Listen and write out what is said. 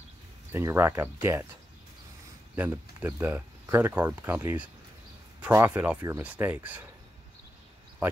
Then you rack up debt. Then the credit card companies profit off your mistakes. Like